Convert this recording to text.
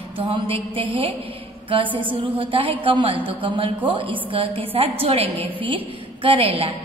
तो हम देखते हैं क से शुरू होता है कमल, तो कमल को इस क के साथ जोड़ेंगे। फिर करेला।